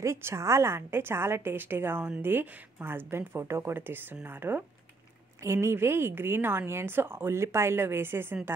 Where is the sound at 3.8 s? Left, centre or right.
Right.